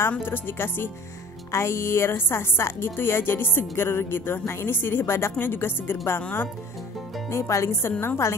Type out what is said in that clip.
Terus dikasih air sasa gitu ya, jadi seger gitu. Nah, ini sirih badaknya juga seger banget. Nih paling seneng, paling